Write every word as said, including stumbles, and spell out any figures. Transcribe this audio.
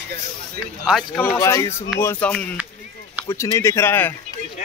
आज का मौसम मौसम कुछ नहीं दिख रहा है।